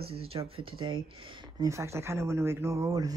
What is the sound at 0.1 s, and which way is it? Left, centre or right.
A woman's voice, centre.